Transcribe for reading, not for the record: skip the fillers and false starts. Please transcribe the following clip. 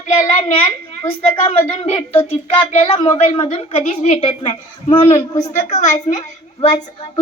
आपल्याला ज्ञान पुस्तकामधून भेटतो तितका आपल्याला मोबाईलमधून कधीच भेटत नाही. म्हणून पुस्तकं वाचणे.